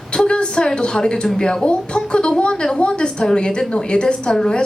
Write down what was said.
초견 스타일도 다르게 준비하고 펑크도 호원대는 호원대 스타일로 예대는 예대 스타일로 해서.